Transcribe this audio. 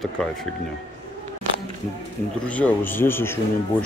Такая фигня. Друзья, вот здесь еще не больше.